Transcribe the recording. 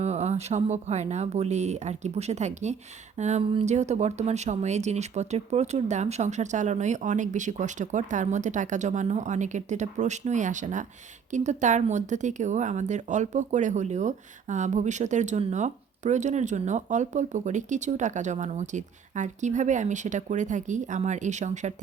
সম্ভব হয় না বলে আর কি বসে থাকি। যেহেতু বর্তমান সময়ে জিনিসপত্রের প্রচুর দাম, সংসার চালানোই অনেক বেশি কষ্টকর, তার মধ্যে টাকা জমানো অনেকের তো এটা প্রশ্নই আসে না। কিন্তু তার মধ্যে থেকেও আমাদের অল্প করে হলেও ভবিষ্যতের জন্য, প্রয়োজনের জন্য অল্প অল্প করে কিছু টাকা জমানো উচিত। আর কিভাবে আমি সেটা করে থাকি আমার এই সংসার।